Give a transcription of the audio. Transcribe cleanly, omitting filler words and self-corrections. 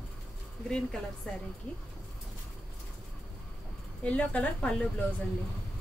Green colour శారీకి yellow colour పళ్ళు blouse అండి.